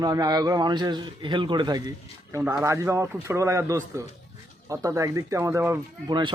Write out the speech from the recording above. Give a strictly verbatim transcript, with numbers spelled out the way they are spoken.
আমি আগাগোড়া মানুষের হেল্প করে থাকি। যেমন রাজীব আমার খুব ছোটোবেলাকার দোস্ত, অর্থাৎ একদিক থেকে আমাদের আবার বোনাই।